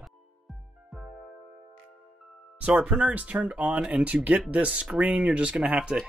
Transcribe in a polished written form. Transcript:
So our printer is turned on, and to get this screen, you're just gonna have to